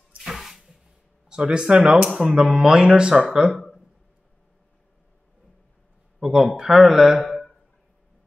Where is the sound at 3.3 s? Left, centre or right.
Centre.